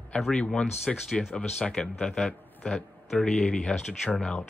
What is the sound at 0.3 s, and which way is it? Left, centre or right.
A man's voice, centre.